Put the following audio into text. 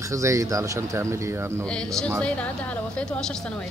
زايد علشان تعملي عنه المعرض؟ الشيخ زايد عدى على وفاته 10 سنوات.